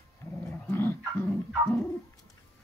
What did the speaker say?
(no speech)